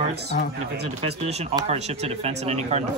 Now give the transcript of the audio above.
Cards. And if it's in defense position, all cards shift to defense, and any card in defense.